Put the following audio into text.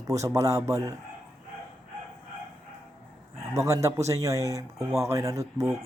Po sa Balabal. Maganda po sa inyo ay kumuha kayo ng notebook.